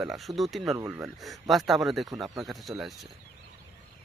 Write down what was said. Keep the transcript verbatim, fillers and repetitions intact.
না, শুধু তিনবার বলবেন, বাস। তারপরে দেখুন আপনার কাছে চলে আসছে।